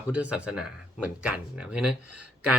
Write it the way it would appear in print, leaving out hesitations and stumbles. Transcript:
พุทธศาสนาเหมือนกันนะเพราะฉะนั้นการ